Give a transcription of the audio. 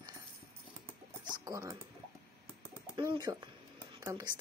Скоро. Ну ничего, по-быстрому.